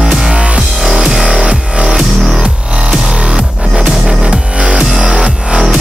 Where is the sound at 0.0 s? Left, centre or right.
Centre.